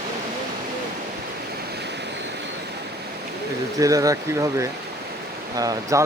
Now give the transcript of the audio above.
এই যে জেলেরা কীভাবে জাল।